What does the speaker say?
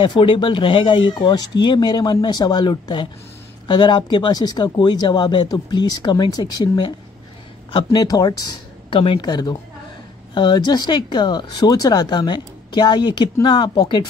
Affordable रहेगा ये cost? ये मेरे मन में सवाल उठता है। अगर आपके पास इसका कोई जवाब है तो please comment section में अपने थॉट्स कमेंट कर दो। जस्ट एक सोच रहा था मैं, क्या ये कितना पॉकेट।